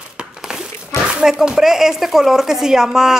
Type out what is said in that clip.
Me compré este color que se llama